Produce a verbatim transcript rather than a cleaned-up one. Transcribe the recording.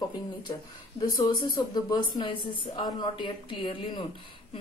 Popping nature. The sources of the burst noises are not yet clearly known.